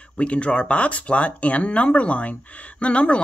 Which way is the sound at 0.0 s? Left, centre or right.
Centre.